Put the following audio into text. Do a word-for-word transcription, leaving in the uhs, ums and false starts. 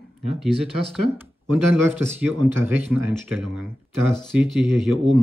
Ja, diese Taste. Und dann läuft das hier unter Recheneinstellungen. Das seht ihr hier, hier oben.